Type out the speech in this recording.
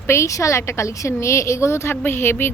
Special একটা collection নিয়ে। এগুলো থাকবে হেভি।